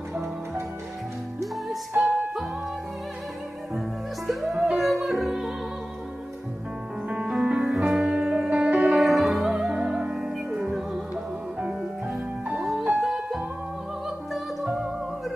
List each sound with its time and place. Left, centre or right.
1.4 s music: centre
4.3 s music: centre
7.1 s music: centre
8.5 s music: right
8.7 s music: centre
12.5 s music: centre